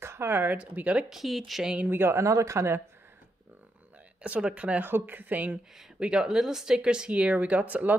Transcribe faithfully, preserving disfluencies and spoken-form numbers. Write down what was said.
Card, we got a keychain, we got another kind of sort of kind of hook thing. We got little stickers here, we got lots.